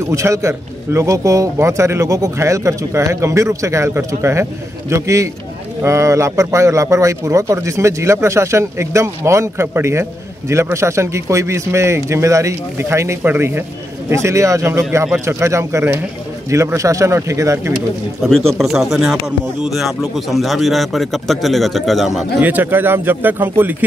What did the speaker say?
उछलकर लोगों को, बहुत सारे लोगों को घायल कर चुका है, गंभीर रूप से घायल कर चुका है, जो कि लापरवाही पूर्वक, और जिसमें जिला प्रशासन एकदम मौन पड़ी है। जिला प्रशासन की कोई भी इसमें जिम्मेदारी दिखाई नहीं पड़ रही है। इसीलिए आज हम लोग यहाँ पर चक्का जाम कर रहे हैं जिला प्रशासन और ठेकेदार के विरोध में। अभी तो प्रशासन यहाँ पर मौजूद है, आप लोग को समझा भी रहा है, पर कब तक चलेगा चक्का जाम आपका? ये चक्का जाम जब तक हमको लिखित।